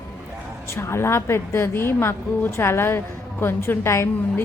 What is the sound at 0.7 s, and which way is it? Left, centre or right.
A woman's voice, left.